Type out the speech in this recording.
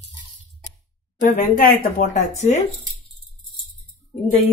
இப்போ வெங்காயத்தை போட்டாச்சு. இந்த